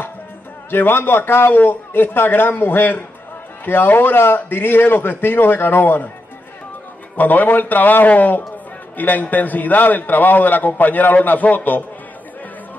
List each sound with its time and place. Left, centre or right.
0.7 s a man's voice: left
7.2 s a man's voice: left